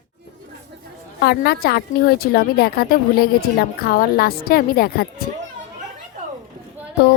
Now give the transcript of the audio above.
আর না চাটনি হয়েছিল, আমি দেখাতে ভুলে গেছিলাম, খাওয়ার লাস্টে আমি দেখাচ্ছি। তো।